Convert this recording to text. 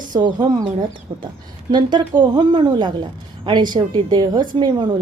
सोहम म्हणत होता. नंतर कोहम म्हणू लागला आणि शेवटी देहच मी म्हणू.